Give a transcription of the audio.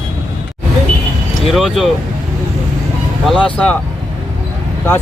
ఈరోజు పలాస.